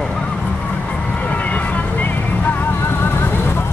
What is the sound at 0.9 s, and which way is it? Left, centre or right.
Music, left.